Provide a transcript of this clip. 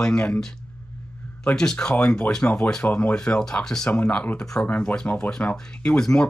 And like just calling voicemail, voicemail, voicemail, talk to someone not with the program, voicemail, voicemail. It was more